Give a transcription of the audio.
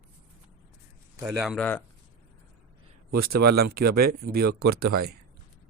তাহলে আমরা বুঝতে পারলাম কিভাবে বিয়োগ করতে হয়।